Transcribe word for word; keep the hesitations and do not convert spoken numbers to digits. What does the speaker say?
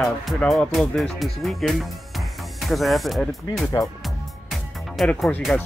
And I'll upload this this weekend because I have to edit the music out. And of course, you got.